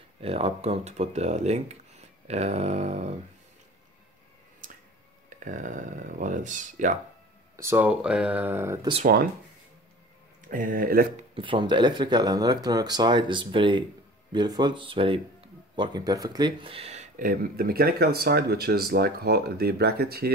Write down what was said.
I'm going to put the link. What else? Yeah, so this one from the electrical and electronic side is very beautiful. It's very working perfectly. The mechanical side, which is like the bracket here.